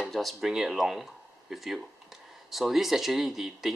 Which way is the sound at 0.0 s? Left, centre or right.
Centre.